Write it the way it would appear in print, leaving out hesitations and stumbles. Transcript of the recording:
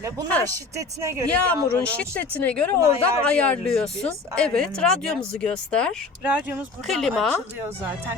Bunlar şiddetine göre, Yağmurun şiddetine göre Bunu oradan ayarlıyorsun. Biz. Aynen Evet, öyle. Radyomuzu göster. Radyomuz buradan Klima. açılıyor zaten.